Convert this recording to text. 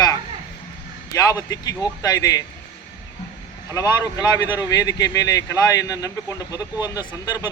ಯಾವ ದಿಕ್ಕಿಗೆ ಹೋಗ್ತಾ ಇದೆ? ಹಲವಾರು ಕಲಾವಿದರು ವೇದಿಕೆ ಮೇಲೆ ಕಲೆಯನ್ನು ನಂಬಿಕೊಂಡು ಬದುಕುವ ಒಂದು ಸಂದರ್ಭ.